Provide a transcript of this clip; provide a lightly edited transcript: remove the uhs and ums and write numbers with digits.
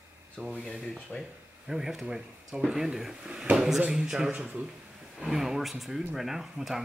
So what are we gonna do? Just wait? Yeah, we have to wait. That's all we can do. Should I order some food? You want to order some food right now? What time?